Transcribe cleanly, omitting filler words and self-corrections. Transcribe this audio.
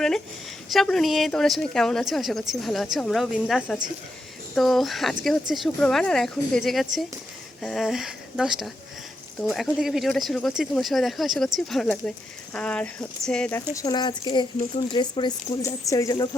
স্বপ্ন নিয়ে। তোমরা সবাই কেমন আছো? আশা করছি ভালো আছো, আমরাও বিন্দাস আছি। তো আজকে হচ্ছে শুক্রবার আর এখন বেজে গেছে 10টা। তো এখন থেকে ভিডিওটা শুরু করছি, তোমরা সবাই দেখো, আশা করছি ভালো লাগবে। আর হচ্ছে দেখো, সোনা আজকে নতুন ড্রেস পরে স্কুল যাচ্ছে, ওই জন্য।